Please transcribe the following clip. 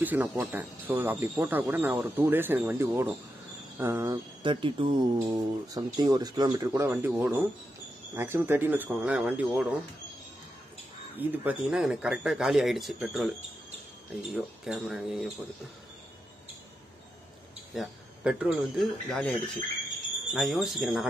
நான் போட்டேன். ஸோ அப்படி போட்டால் கூட நான் ஒரு 2 டேஸ் எனக்கு வண்டி ஓடும். 32 சம்திங் ஒரு கிலோமீட்டர் கூட வண்டி ஓடும். மேக்ஸிமம் 13 வச்சுக்கோங்களேன், வண்டி ஓடும். இது பார்த்தீங்கன்னா எனக்கு கரெக்டாக காலி ஆகிடுச்சு பெட்ரோல். ஐயோ கேமரா எங்கேயோ போகுது. பெட்ரோல் வந்து காலி ஆகிடுச்சு. நான் யோசிக்கிறேன், நான்.